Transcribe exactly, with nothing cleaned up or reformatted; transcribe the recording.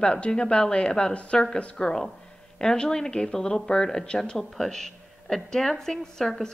About doing a ballet about a circus girl. Angelina gave the little bird a gentle push. A dancing circus.